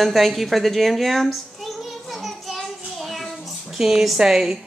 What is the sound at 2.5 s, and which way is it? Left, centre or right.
Child singing, centre.